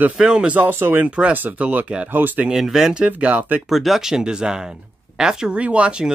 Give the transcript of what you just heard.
The film is also impressive to look at, hosting inventive gothic production design. After rewatching the